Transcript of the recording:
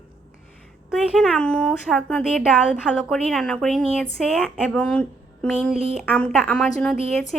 তো এখানে আম্মু সাতনা দিয়ে ডাল ভালো করেই রান্না করে নিয়েছে এবং মেইনলি আমটা আমার জন্য দিয়েছে।